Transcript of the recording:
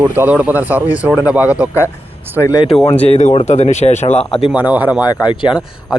കൊടുത്തു. അതോടൊപ്പം തന്നെ സർവീസ് റോഡിന്റെ ഭാഗത്തൊക്കെ street light on ചെയ്ത് കൊടുത്തതിന് ശേഷമുള്ള അതിമനോഹരമായ കാഴ്ചയാണ്.